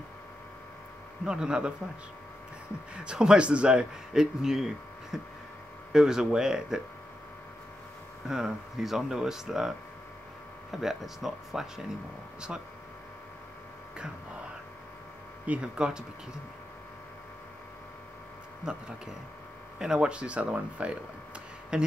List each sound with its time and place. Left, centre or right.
1.2 s a man's voice: centre
3.0 s a man's voice: centre
8.3 s speech: centre
15.4 s a man's voice: centre
18.6 s a man's voice: centre